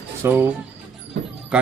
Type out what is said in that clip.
So.